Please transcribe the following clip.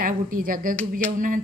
ଆଉ ଗୋଟିଏ ଜାଗାକୁ ବି ଯାଉନାହାନ୍ତି।